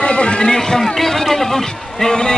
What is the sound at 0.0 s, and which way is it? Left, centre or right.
Speech, left.